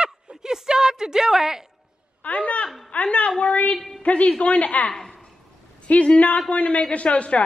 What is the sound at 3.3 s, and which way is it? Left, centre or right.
Speech, centre.